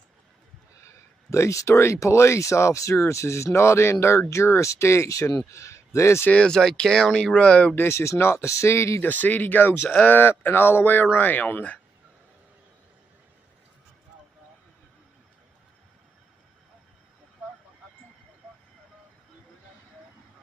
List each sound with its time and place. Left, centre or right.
1.3 s a man's voice: left
6.3 s speech: centre
7.3 s speech: left
7.7 s speech: left
8.0 s speech: left
9.0 s speech: left